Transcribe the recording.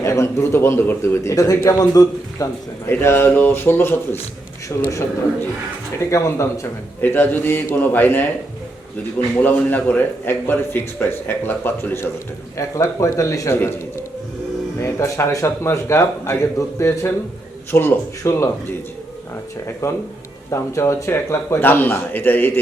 এখন দ্রুত বন্ধ করতে হবে। এটা থেকে কেমন দুধ টানছেন? এটা হলো 16-17। 16-17। এটা কেমন দাম চাবেন? এটা যদি কোনো ভাই নেয়, যদি কোনো মোলামুলি না করে, একবারে ফিক্সড প্রাইস 1,45,000 টাকা। 1,45,000। জি জি। এটা 7.5 মাস গাব, আগে দুধ পেয়েছেন 16। 16। জি জি। আচ্ছা, এখন দাম চাওয়া হচ্ছে 1,45,000। দাম না, এটা।